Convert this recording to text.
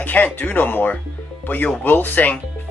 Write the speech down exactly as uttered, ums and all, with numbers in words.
I can't do no more. But you will sing.